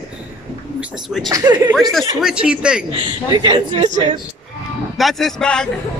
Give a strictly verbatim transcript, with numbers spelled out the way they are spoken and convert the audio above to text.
Where's the switchy? Where's the switchy thing? You can switch it. That's his bag.